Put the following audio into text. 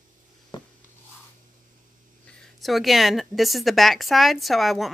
So again, this is the back side, so I want